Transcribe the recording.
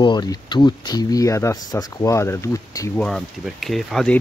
Fuori, tutti via da sta squadra, tutti quanti, perché fate